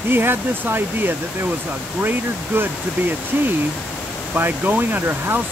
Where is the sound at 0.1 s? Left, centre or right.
Right.